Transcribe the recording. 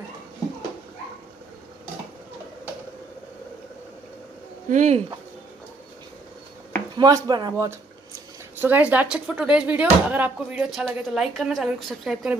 मस्त बना बहुत। So guys that's it for today's video. अगर आपको वीडियो अच्छा लगे तो लाइक करना, चैनल को सब्सक्राइब करना।